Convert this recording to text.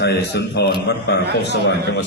ชัยสุนทรวัดป่าโคกสว่างจังหวัด